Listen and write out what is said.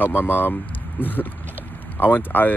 Help my mom. I